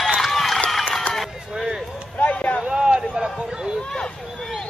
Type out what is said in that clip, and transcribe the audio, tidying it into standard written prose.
Brian, dale para correr.